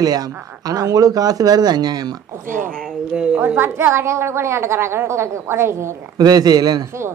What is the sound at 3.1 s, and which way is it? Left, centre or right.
Speech, centre.